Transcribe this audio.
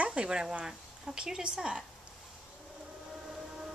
Exactly what I want. How cute is that?